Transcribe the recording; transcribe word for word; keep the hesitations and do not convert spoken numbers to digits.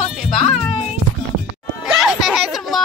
Say bye. Say hey to the vlog.